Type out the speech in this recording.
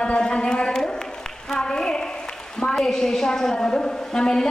ಧನ್ಯವಾದಗಳು. ಹಾಗೆಯೇ ಮಾಯೆ ಶೇಷಾಚಲ ಅವರು ನಮ್ಮೆಲ್ಲ.